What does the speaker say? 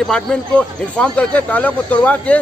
Department को inform करके ताला को तोड़वा के।